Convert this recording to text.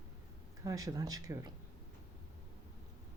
Karşıdan çıkıyorum.